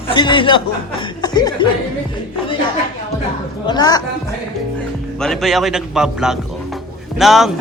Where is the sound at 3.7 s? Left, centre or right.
Centre.